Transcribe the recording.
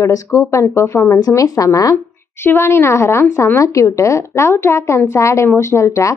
Scope and பெர்ஃபார்மன்ஸுமே செம. ஷிவானி நாகராம் செம cute. Love track and sad emotional track.